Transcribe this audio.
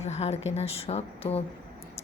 হার কেনার শখ, তো।